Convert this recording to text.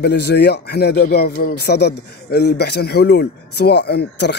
الجاية حنا دابا بصدد البحث عن حلول، سواء.